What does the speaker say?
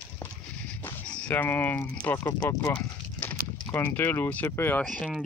Siamo un poco poco contro luce, però scendiamo.